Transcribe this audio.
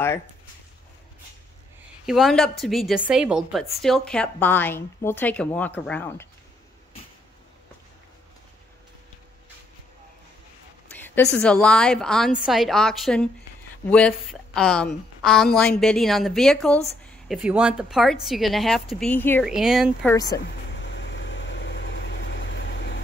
He wound up to be disabled, but still kept buying. We'll take a walk around. This is a live on-site auction with online bidding on the vehicles. If you want the parts, you're going to have to be here in person.